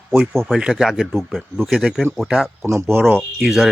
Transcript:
ওই প্রোফাইলটাকে আগে ঢুকবেন, ঢুকে দেখবেন ওটা কোনো বড় ইউজারের।